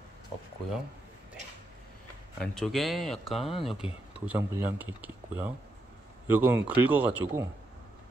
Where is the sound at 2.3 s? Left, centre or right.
Centre.